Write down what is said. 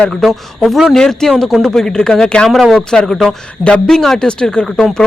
இருக்கட்டும், அவ்வளோ நேர்த்தியாக வந்து கொண்டு போய்கிட்டு இருக்காங்க. கேமரா ஒர்க்ஸாக இருக்கட்டும், டப்பிங் ஆர்டிஸ்ட் இருக்கட்டும்,